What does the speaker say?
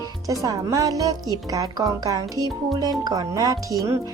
จะสามารถเลือกหยิบการ์ดกองกลางที่ผู้เล่นก่อนหน้าทิ้ง